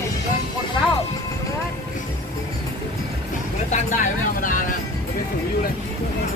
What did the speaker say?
เกินคนแล้ว มันตั้งได้ไม่ธรรมดานะเป็นสูงอยู่เลย